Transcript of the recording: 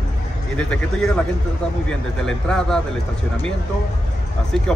Y desde que tú llegas la gente está muy bien, desde la entrada, del estacionamiento. Así que.